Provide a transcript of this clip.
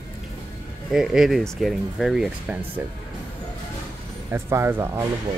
It is getting very expensive as far as the olive oil.